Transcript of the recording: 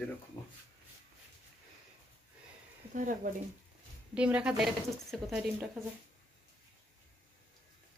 রাখবো। কোথায় রাখবো ডিম? ডিম রাখা যায়, কোথায় ডিম রাখা যায়?